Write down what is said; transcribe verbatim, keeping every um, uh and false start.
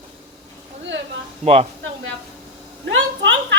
เอาเลยมา บ่ ต้องแบบหนึ่งสองสาม